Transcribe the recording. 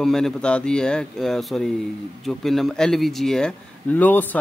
मैंने बता दी है, सॉरी जो pin number LVG है, लो।